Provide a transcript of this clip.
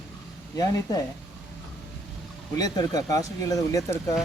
ಯಾನಿತೆ ಉಳಿಯತ್ತಡ್ಕ, ಕಾಸು ಜಿಲ್ಲೆದ ಉಳಿಯತ್ತಡ್ಕ.